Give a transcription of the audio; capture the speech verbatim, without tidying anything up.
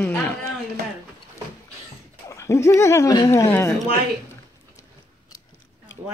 I don't, it don't even matter. It's white.